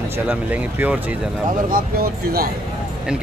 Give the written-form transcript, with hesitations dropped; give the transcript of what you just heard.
इंशाल्लाह मिलेंगे, प्योर चीज़ है। प्योर चीज़। इनके।